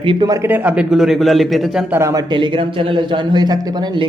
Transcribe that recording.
Crypto মার্কেটের আপডেটগুলো regularly পেতে চান তারা আমার টেলিগ্রাম চ্যানেলে জয়েন হয়ে থাকতে পারেন।